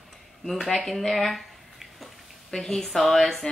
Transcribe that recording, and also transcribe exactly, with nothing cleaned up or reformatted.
Move back in there. But he saw us.